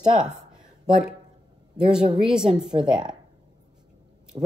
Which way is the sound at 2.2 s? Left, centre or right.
Centre.